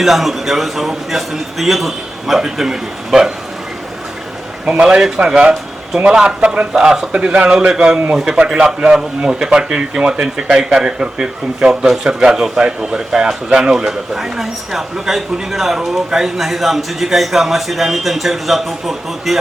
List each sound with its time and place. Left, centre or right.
0.0 s a man's voice: centre
4.8 s a man's voice: centre